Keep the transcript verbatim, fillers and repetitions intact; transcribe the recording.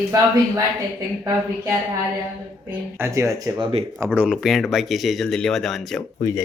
ભાભીને વાટે છે કે ભાભી ક્યારે હારે આવે પેન્ટ. સાચી વાત છે ભાભી, આપણે ઓલું પેન્ટ બાકી છે એ જલ્દી લેવા જવાનું છે. હોઈ જાય.